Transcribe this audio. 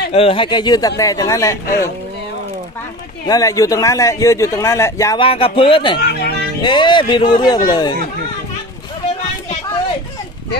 เออ ให้แกยืนตากแดดอย่างนั้นแหละ เออ นั่นแหละ อยู่ตรงนั้นแหละ ยืนอยู่ตรงนั้นแหละ อย่าวางกับพื้นเนี่ย เอ๊ะ ไม่รู้เรื่องเลย ไปวางแจกเลย เดี๋